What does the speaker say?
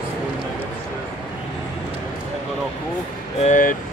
Swój najlepszy tego roku.